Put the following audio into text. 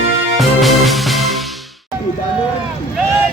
(no speech)